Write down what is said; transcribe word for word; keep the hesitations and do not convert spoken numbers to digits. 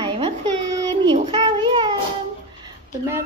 เมื่อคืนหิวข้าวหรือยัง คุณแม่